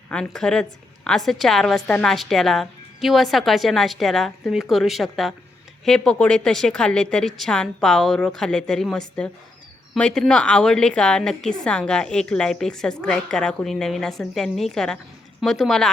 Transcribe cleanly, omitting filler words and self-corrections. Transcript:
आणि खरंच असं 4 वाजता नाश्त्याला किंवा सकाळच्या नाश्त्याला तुम्ही करू शकता. हे पकोडे तसे खाल्ले तरी छान, पावावर खाल्ले तरी मस्त. मैत्रिणी, आवडले का नक्कीच सांगा. एक लाईक, एक सबस्क्राईब करा. कोणी नवीन असेल त्यांनीही करा. मग तुम्हाला.